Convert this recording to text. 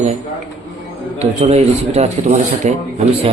যায়। তো চলো, এই রেসিপিটা আজকে তোমাদের সাথে আমি শেয়ার।